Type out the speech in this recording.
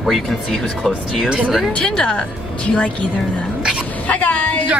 Where you can see who's close to you. Tinder? So Tinder. Do you like either of them? Hi guys.